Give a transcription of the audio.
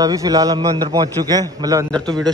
अभी फ़िलहाल हम अंदर पहुंच चुके हैं, मतलब अंदर तो वीडियो।